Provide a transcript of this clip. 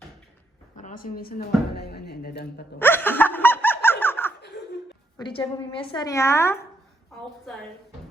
Parang kasi minsan nawawala yung ano, dadang pa to. 우리 재범이 몇 살이야? 9살.